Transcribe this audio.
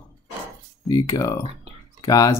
Nico. Guys,